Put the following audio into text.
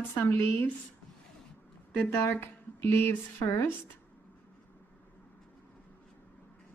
Some leaves, the dark leaves first.